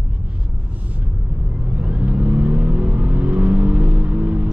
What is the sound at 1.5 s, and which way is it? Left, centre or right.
Vehicle, right.